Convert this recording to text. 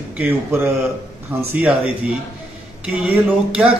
के ऊपर हंसी आ रही थी कि ये लोग क्या।